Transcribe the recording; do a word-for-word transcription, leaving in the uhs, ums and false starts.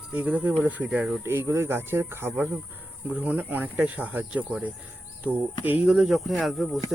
এইগুলোকেই বলে feeder root. এইগুলোই গাছের খাবার গ্রহণে অনেকটাই সাহায্য করে। তো এইগুলো যখনই আসবে বুঝতে।